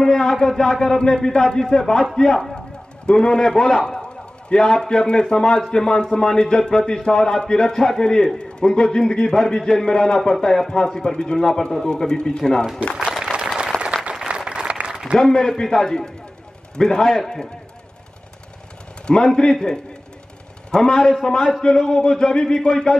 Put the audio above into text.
आकर जाकर अपने पिताजी से बात किया तो उन्होंने बोला कि आपके अपने समाज के मान सम्मान, इज्जत, प्रतिष्ठा और आपकी रक्षा के लिए उनको जिंदगी भर भी जेल में रहना पड़ता है या फांसी पर भी झूलना पड़ता है तो वो कभी पीछे ना हटते। जब मेरे पिताजी विधायक थे, मंत्री थे, हमारे समाज के लोगों को जब भी कोई कष्ट।